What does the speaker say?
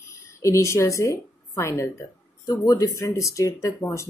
Initial से final तक। तो वो डिफरेंट स्टेट तक पहुंचने।